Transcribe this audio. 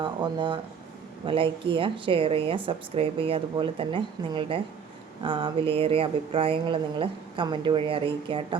ഒന്ന് ലൈക്ക് ചെയ്യുക, ഷെയർ ചെയ്യുക, സബ്സ്ക്രൈബ് ചെയ്യുക. അതുപോലെ തന്നെ നിങ്ങളുടെ വിലയേറിയ അഭിപ്രായങ്ങൾ നിങ്ങൾ കമൻറ്റ് വഴി അറിയിക്കുക കേട്ടോ.